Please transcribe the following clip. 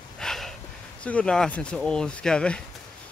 It's a good night in St Olave's Skerry.